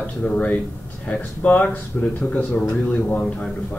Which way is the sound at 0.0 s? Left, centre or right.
Left.